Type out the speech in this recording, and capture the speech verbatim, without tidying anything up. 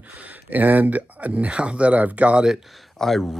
And now that I've got it, I